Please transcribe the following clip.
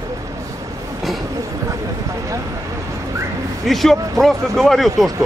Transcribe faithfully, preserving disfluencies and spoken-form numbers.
Еще просто говорю то, что.